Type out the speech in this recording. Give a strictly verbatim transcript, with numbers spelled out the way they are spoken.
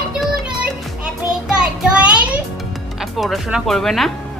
আর পড়াশোনা করবে না?